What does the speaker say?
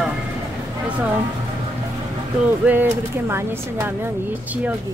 그래서 또 왜 그렇게 많이 쓰냐면 이 지역이.